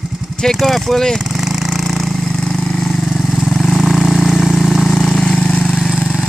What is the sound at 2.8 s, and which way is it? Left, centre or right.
Vehicle, centre.